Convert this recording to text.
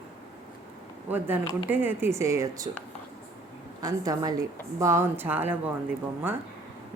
వద్దనుకుంటే తీసేయచ్చు. అంత మళ్ళీ బాగుంది, చాలా బాగుంది బొమ్మ.